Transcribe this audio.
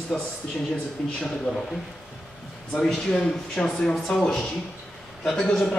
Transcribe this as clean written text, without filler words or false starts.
Z 1950 roku. Zamieściłem w książce ją w całości, dlatego że